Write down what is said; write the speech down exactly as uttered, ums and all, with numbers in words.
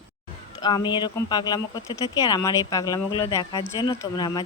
তো আমি এরকম পাগলামো করতে থাকি, আর আমার এই পাগলামোগুলো দেখার জন্য তোমরা আমার।